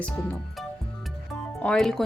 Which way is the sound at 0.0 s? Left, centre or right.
Centre.